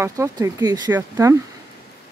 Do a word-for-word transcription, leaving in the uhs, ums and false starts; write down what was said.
Tartott, én ki is jöttem.